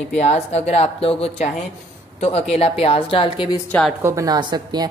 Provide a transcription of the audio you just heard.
प्याज। अगर आप लोग चाहें तो अकेला प्याज डाल के भी इस चाट को बना सकती हैं।